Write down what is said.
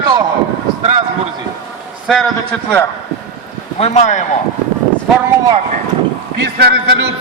Того, в Страсбурзі, в середу, четвер, ми маємо сформувати після резолюції.